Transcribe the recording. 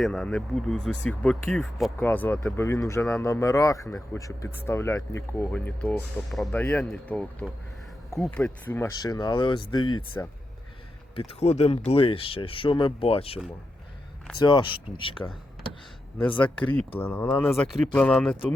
Не буду з усіх боків показувати, бо він уже на номерах, не хочу підставляти нікого, ні того, хто продає, ні того, хто купить цю машину. Але ось дивіться, підходимо ближче. Що ми бачимо? Ця штучка не закріплена. Вона не закріплена не тому,